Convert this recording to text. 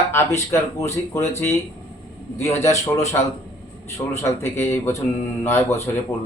আবিষ্কার করেছি 2016 সাল থেকে এই বছর 9 বছরে পড়ল।